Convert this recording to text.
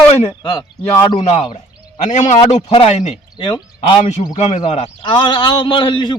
હોય ને ત્યાં આડું ના આવરાય અને એમાં આડું ફરાય નહીં. એમ? હા, અમે શુભ કામે તારા. આવા માણસ શું?